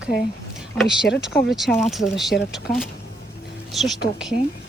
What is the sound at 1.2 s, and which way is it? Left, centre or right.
Speech, centre.